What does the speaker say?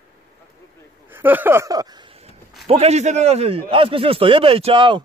Pokaží se to zase. A zkusil jsi to, jebej, čau.